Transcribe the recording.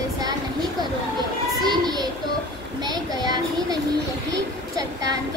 इंतज़ार नहीं करोगे, इसीलिए तो मैं गया ही नहीं। यही चट्टान।